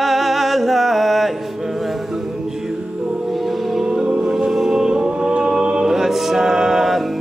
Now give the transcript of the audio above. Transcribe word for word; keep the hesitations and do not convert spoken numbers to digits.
Life around you, but some.